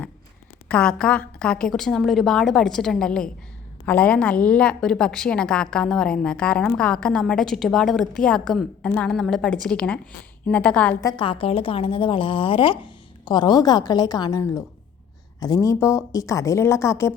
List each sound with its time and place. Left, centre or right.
0.7 s a woman's voice: centre
11.2 s a woman's voice: left